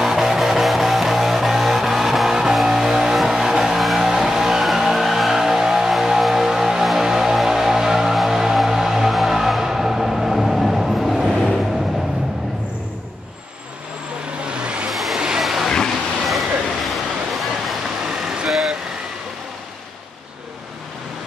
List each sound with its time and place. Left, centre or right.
0.0 s music: centre
11.3 s vehicle: centre
14.4 s vehicle: right
14.9 s a sound: centre
15.1 s vehicle: centre
15.4 s vehicle: centre
16.3 s a sound: centre
18.0 s vehicle: centre